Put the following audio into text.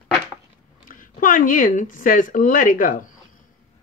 Kuan Yin says, let it go.